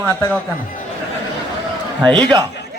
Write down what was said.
ಅತ್ತಾಗ ಹೋಗ್ತಾನ. ಈಗ.